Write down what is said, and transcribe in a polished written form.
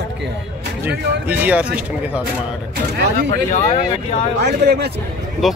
जी, EGR system के साथ हमारा ट्रैक्टर। दोस्तों।